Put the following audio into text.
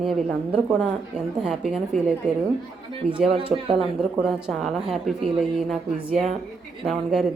వీళ్ళందరూ కూడా ఎంత హ్యాపీగానే ఫీల్ అయిపోయారు. విజయ వాళ్ళ చుట్టాలందరూ కూడా చాలా హ్యాపీ ఫీల్ అయ్యి నాకు విజయ రమణ్ గారు.